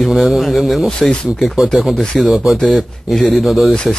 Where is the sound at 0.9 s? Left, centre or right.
Centre.